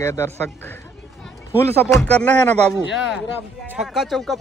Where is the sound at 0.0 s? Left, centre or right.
Centre.